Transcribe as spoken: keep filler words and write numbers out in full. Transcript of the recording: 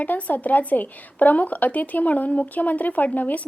उद्घाटन सत्राचे प्रमुख अतिथी म्हणून मुख्यमंत्री फडणवीस.